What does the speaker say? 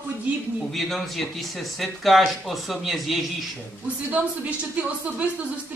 Подібні. Uvědom si, že ty se setkáš osobně s Ježíšem. Усвідом собі, що ти особисто зустрінешся.